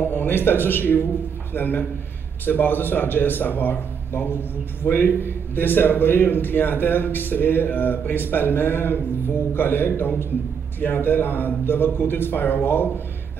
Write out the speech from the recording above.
On installe ça chez vous, finalement. C'est basé sur RJS Server. Donc, vous pouvez desservir une clientèle qui serait principalement vos collègues, donc une clientèle de votre côté du firewall.